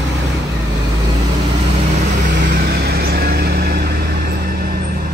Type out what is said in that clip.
(no speech)